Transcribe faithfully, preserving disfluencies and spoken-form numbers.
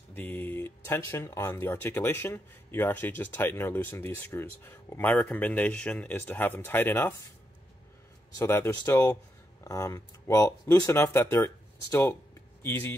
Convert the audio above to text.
the tension on the articulation, you actually just tighten or loosen these screws. My recommendation is to have them tight enough so that they're still, um, well, loose enough that they're still easy.